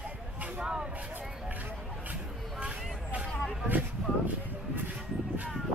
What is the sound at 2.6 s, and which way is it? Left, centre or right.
Vehicle, right.